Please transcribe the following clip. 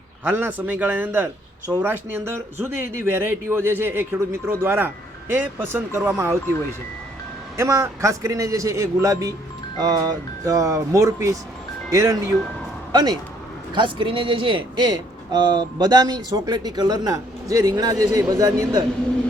હાલના સમયગાળાની અંદર સૌરાષ્ટ્રની અંદર જુદી જુદી વેરાયટીઓ જે છે એ ખેડૂત મિત્રો દ્વારા એ પસંદ કરવામાં આવતી હોય છે. એમાં ખાસ કરીને જે છે એ ગુલાબી, મોરપીસ, એરંડિયું અને ખાસ કરીને જે છે એ બદામી ચોકલેટી કલરના જે રીંગણા જે છે એ બજારની અંદર.